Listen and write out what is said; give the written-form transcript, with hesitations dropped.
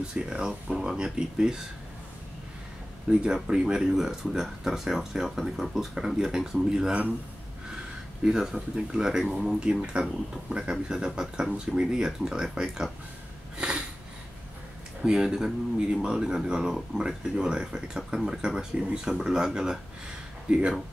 UCL peluangnya tipis. Liga Primer juga sudah terseok-seok, Liverpool sekarang di rank 9. Jadi salah satunya gelar yang memungkinkan untuk mereka bisa dapatkan musim ini ya tinggal FA Cup. Ya, dengan minimal dengan kalau mereka juara FA Cup kan mereka masih bisa berlaga lah di Eropa.